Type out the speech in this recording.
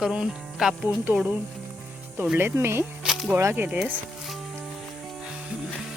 करून, कापून, तोडून तोडलेत मी, गोळा केलेस.